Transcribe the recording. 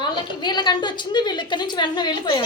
వీళ్ళకంటూ వచ్చింది, వీళ్ళు ఇక్కడి నుంచి వెంటనే వెళ్ళిపోయారు.